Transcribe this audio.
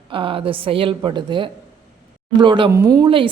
அது செயல்படுது. நம்மளோட மூளை.